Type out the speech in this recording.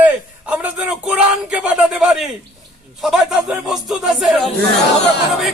আমরা যেন কোরআনকে পাঠাতে পারি। সবাই তার জন্য প্রস্তুত আছে। আমরা কোনো।